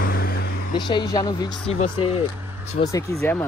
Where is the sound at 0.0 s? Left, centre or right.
Left.